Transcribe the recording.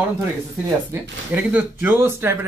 গরম ধরে গেছে সিরিয়াসলি। এটা কিন্তু জোস টাইপের।